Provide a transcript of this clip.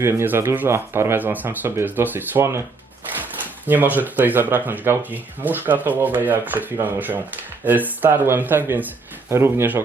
Nie za dużo, parmezan sam w sobie jest dosyć słony. Nie może tutaj zabraknąć gałki muszkatołowej, ja przed chwilą już ją starłem, tak więc również.